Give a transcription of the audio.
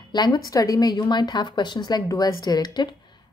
Language study में you might have questions like do as directed.